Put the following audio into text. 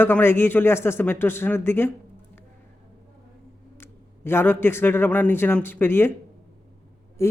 আমরা এগিয়ে চলি আস্তে আস্তে মেট্রো স্টেশনের দিকে। যে আরও একটি এক্সেলেটার আমরা নিচে নামছি পেরিয়ে। এই।